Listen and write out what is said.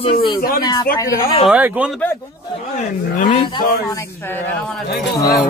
Sonic's fucking house. All right, go in the back. Go in the back. You know what I mean? That's Sonic's bed. I don't want to. Oh.